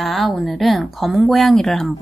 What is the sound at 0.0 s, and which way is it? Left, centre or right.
Speech, centre.